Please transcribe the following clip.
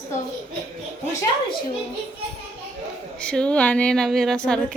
हुशार आहे शिव. शिव आणि नवीरा सारखे.